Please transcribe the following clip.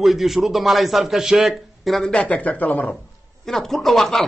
Weydiiyo shuruudda maalansarifka sheeg, inaad indhaha taagtaagta lama rabo, inaad ku dhawaaqda.